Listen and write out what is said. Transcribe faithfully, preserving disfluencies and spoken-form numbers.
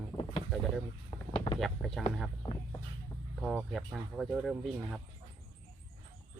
เราจะเริ่ม ขยับกระชังนะครับ พอขยับกระชังเขาก็จะเริ่มวิ่งนะครับ